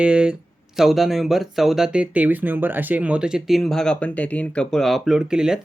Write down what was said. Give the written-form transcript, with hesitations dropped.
14 November, 14 ते 23 November असे महत्त्वाचे तीन भाग आपण त्या ठिकाणी अपलोड केलेले आहेत.